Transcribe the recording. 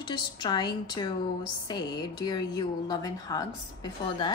It is trying to say, dear you, love and hugs before that.